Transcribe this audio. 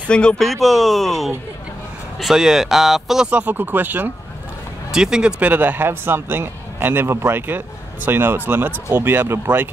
Single people. So yeah, philosophical question. Do you think it's better to have something and never break it, so you know its limits, or be able to break